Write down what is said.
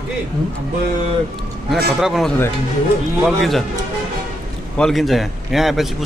यहाँ खतरा बनाउँछ दाइ, पल्किन्छ पल्किन्छ यहाँ। यहाँ आएपछि।